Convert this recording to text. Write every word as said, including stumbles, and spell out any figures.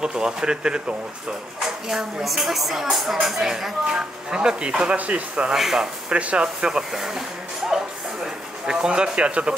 こと忘れてると思ってた。いや、もう忙しすぎましたね、先学期は。先学期忙しいしさ、なんかプレッシャー強かったよね。で、今学期はちょっと。